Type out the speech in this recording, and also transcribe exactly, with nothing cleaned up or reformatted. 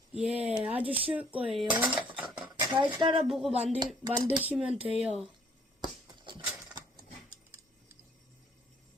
예, 아주 쉬울 거예요. 잘 따라 보고 만들, 만드시면 돼요.